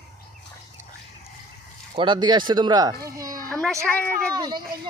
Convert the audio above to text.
কটার দিকে আসছে তোমরা? আমরা 9:30টার দিকে।